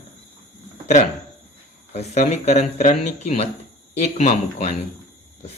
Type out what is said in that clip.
3. હવે સમીકરણ 3ની કિંમત 1માં મૂકવાની. તો.